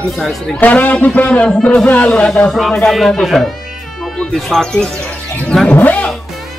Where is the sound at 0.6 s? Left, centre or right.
Left; by 3.3 s centre.